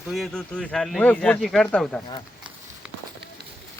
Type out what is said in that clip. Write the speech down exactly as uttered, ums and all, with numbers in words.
તું એ તું તું સાર લઈ જા. હું એક પોચી કરતા હતા. હા.